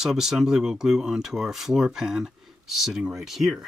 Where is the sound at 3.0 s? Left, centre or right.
Right.